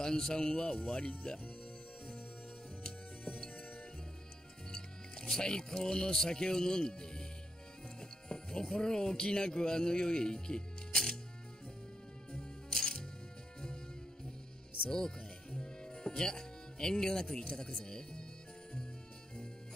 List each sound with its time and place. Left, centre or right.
0.0 s a man's voice: left
2.8 s music: left
4.7 s music: left
5.3 s a man's voice: left
8.0 s music: left
8.7 s a man's voice: left
12.8 s music: left
14.9 s a man's voice: left